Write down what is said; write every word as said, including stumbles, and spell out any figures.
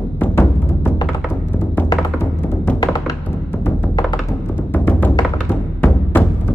(no speech)